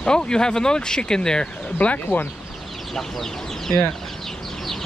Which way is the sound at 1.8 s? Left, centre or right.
Left.